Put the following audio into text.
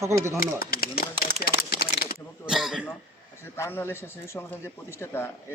সকলকে ধন্যবাদ। ধন্যবাদ জানাচ্ছি আমাদের সম্মানিত বক্তব্য দেওয়ার জন্য। আসলে তারুণ্যালোক স্বেচ্ছাসেবী সংগঠন যে প্রতিষ্ঠাতা।